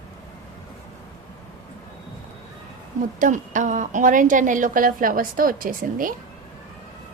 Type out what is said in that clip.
మొత్తం orange and yellow colour ఫ్లవర్స్తో వచ్చేసింది.